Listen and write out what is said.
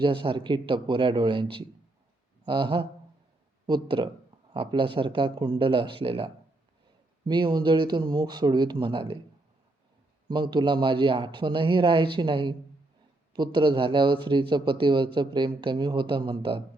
तुझ्यासारखी टपोऱ्या डोळ्यांची. अहं, पुत्र, आपल्यासारखा कुंडल असलेला. मी ओंजळीतून मुख सोडवीत म्हणाले. मग तुला माझी आठवणही राहायची नाही. पुत्र झाल्यावर स्त्रीचं पतीवरचं प्रेम कमी होतं म्हणतात.